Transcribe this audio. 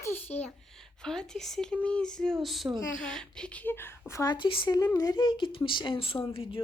Fatih Selim'i izliyorsun. Peki Fatih Selim nereye gitmiş en son video?